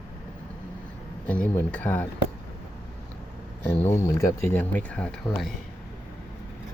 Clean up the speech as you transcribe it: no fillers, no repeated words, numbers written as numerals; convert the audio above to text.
อันนี้เหมือนขาด อันนู้นเหมือนกับจะยังไม่ขาดเท่าไหร่